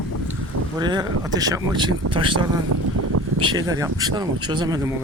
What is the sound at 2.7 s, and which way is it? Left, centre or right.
Vehicle, right.